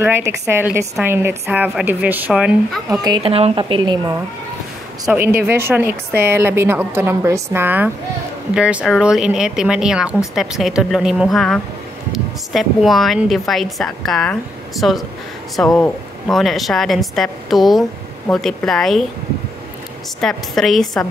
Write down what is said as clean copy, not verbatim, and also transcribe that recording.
Right, Excel, this time let's have a division. Okay, tanawang papel nimo. So, in division, Excel, labi na og two numbers na. There's a rule in it. Timan iyang akong steps nga itudlo nimo ha. Step 1, divide sa ka. So mao na siya. Then step 2, multiply. Step 3,